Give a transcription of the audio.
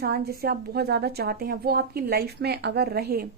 जिसे आप बहुत ज्यादा चाहते हैं वो आपकी लाइफ में अगर रहे।